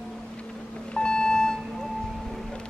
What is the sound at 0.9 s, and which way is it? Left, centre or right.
Vehicle, centre.